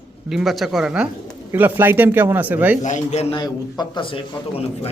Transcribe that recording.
ডিম বাচ্চা করে না? এগুলো ফ্লাই টাইম কেমন আছে ভাই? ফ্লাইং দেন নাই, উৎপাত আছে কতক্ষণ।